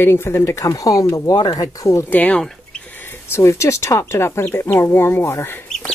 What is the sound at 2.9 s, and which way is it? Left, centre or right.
Speech, left.